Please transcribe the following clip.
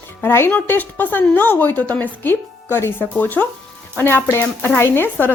રાઈનો test પસંદ ન હોય તો તમે સ્કીપ કરી શકો છો. અને આપણે એમ રાઈને સરસ.